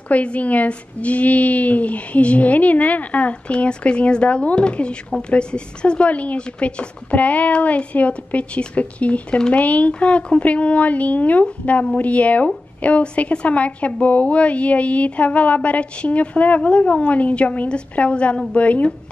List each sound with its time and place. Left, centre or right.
0.1 s a woman's voice: left